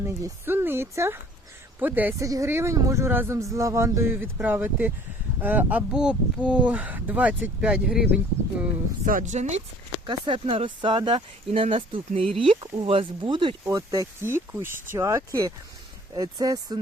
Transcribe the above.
Є суниця по 10 гривень, можу разом з лавандою відправити, або по 25 гривень саджанець, касетна розсада. І на наступний рік у вас будуть отакі кущаки. Це